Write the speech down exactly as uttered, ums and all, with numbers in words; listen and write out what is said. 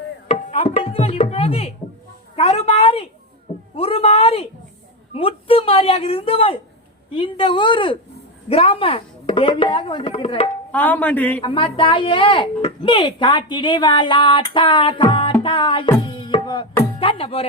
அப்படி இருந்தவள் இப்பொழுது கருமாரி உருமாறி முத்து மாரியாக இருந்தவள் இந்த ஊரு கிராம தேவியாக வந்திருக்கின்ற. ஆமாண்டி. அம்மா தாயே, நீ காட்டிடுவாளாத்தா காத்தாயி இவ கண்ண போற.